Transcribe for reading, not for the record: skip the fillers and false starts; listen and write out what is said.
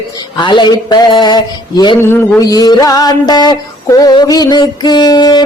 அலைப்ப என் உயிராண்ட கோவினுக்கு.